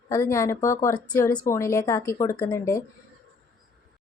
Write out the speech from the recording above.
അത് ഞാനിപ്പോൾ കുറച്ച് ഒരു സ്പൂണിലേക്ക് ആക്കി കൊടുക്കുന്നുണ്ട്.